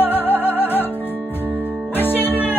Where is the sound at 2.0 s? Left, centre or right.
Left.